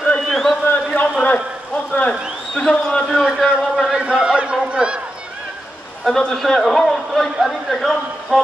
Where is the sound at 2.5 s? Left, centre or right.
Centre.